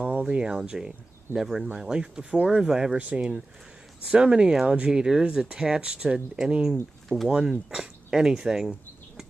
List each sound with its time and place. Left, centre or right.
0.0 s speech: right
3.0 s speech: right; by 9.2 s centre